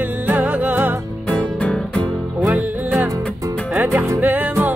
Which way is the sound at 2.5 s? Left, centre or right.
Right.